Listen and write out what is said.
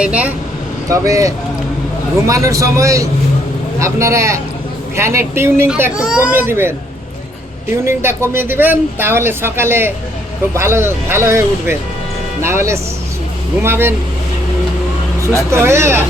না, তবে ঘুমানোর সময় আপনারা ফ্যানের টিউনিংটা একটু কমিয়ে দিবেন, টিউনিংটা কমিয়ে দিবেন, তাহলে সকালে খুব ভালো ভালো হয়ে উঠবেন। না হলে ঘুমাবেন সুস্থ হয়ে।